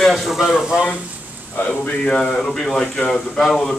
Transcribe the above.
Ask for a better opponent. It'll be like the battle of the